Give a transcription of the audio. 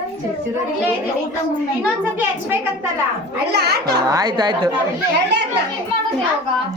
ಇನ್ನೊಂದ್ಸತಿ ಹಚ್ಬೇಕಂತಲ್ಲ. ಆಯ್ತಾಯ್ತು. ಎರಡೇ.